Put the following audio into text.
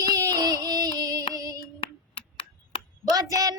বোঝে।